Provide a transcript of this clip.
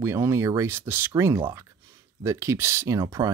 We only erase the screen lock that keeps,